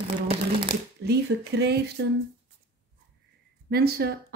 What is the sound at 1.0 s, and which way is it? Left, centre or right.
Speech, right.